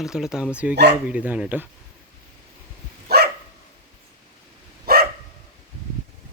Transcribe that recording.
കാലത്തുള്ള താമസയോഗ്യമായ വീട് ഇതാണ് കേട്ടോ.